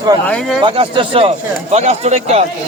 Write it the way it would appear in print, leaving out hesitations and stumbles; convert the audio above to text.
পাকা 800, পাকা 800 টাকা।